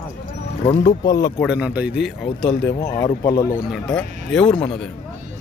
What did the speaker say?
రెండు పళ్ళ కోడేనంట ఇది. అవతలదేమో ఆరు పళ్ళలో ఉందంట. ఏ ఊరు మనది?